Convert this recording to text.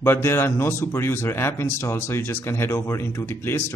But there are no super user app installed, so you just can head over into the Play Store.